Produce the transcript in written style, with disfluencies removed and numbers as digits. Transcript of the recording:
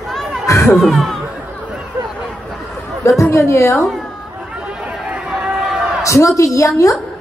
몇 학년이에요? 중학교 2학년?